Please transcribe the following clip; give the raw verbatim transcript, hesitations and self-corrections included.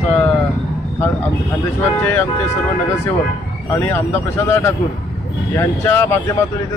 खांदेश्वरचे आमचे सर्व नगरसेवक आणि आमदार प्रशांत ठाकूर यांच्या माध्यमातून इथे.